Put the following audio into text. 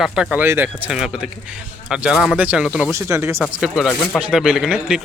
চারটা কালারই দেখাচ্ছি আমি আপনাদেরকে। আর যারা আমাদের চ্যানেল নতুন, অবশ্যই চ্যানেলটিকে সাবস্ক্রাইব করে রাখবেন, পাশে থাকা বেল আইকনে ক্লিক।